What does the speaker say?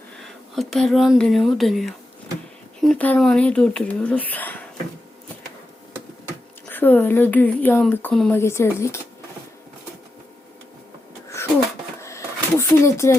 Alt pervane dönüyor mu? Dönüyor. Şimdi pervaneyi durduruyoruz. Şöyle düz yan bir konuma getirdik. Bu filtre.